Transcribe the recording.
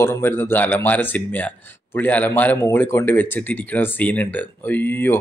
ഓർമ്മ വരുന്നത് അലമാര സിനിമയാണ്. പുള്ളി അലമാര മുകളിൽ കൊണ്ട് വെച്ചിട്ടിരിക്കുന്ന സീനുണ്ട്. അയ്യോ.